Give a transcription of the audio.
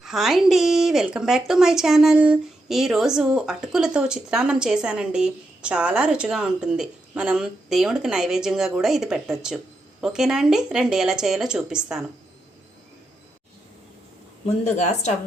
Hi అండి, welcome back to my channel. ఈరోజు అటుకులతో చిత్రాన్నం చేశానండి. చాలా రుచిగా ఉంటుంది. మనం దేవుడికి నైవేద్యంగా కూడా ఇది పెట్టొచ్చు. ఓకేనా అండి? రండి ఎలా చేయాలో చూపిస్తాను. ముందుగా స్టవ్